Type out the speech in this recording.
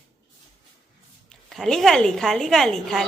ખાલી ખાલી ખાલી ખાલી ખાલી.